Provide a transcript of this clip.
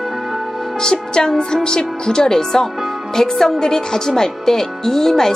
10장 39절에서 백성들이 다짐할 때 이